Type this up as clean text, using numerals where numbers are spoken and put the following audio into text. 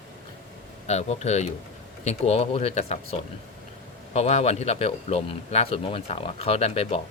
พวกเธออยู่ยังกลัวว่าพวกเธอจะสับสน เพราะว่าวันที่เราไปอบรมล่าสุดเมื่อวันเสาร์อะเขาดันไปบอก